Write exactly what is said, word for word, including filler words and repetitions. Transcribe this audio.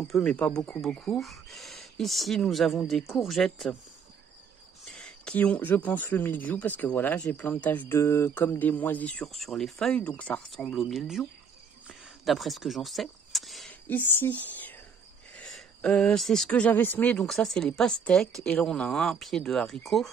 Un peu, mais pas beaucoup, beaucoup. Ici, nous avons des courgettes qui ont, je pense, le mildiou, parce que voilà, j'ai plein de taches de, comme des moisissures sur les feuilles, donc ça ressemble au mildiou, d'après ce que j'en sais. Ici, euh, c'est ce que j'avais semé, donc ça, c'est les pastèques. Et là, on a un pied de haricots.